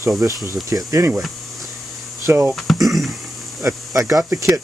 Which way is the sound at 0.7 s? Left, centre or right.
Right.